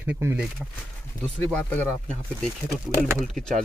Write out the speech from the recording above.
को मिलेगा। दूसरी बात, अगर आप यहाँ पे देखें तो 12 वोल्ट की चार्ज।